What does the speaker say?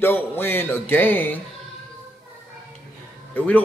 Don't win a game, if we don't